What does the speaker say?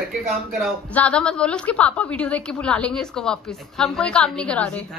के काम कराओ। ज्यादा मत बोलो, उसके पापा वीडियो देख के बुला लेंगे इसको वापस। हम कोई काम नहीं करा रहे।